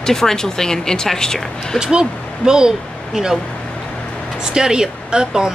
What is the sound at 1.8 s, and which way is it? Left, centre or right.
Speech, centre.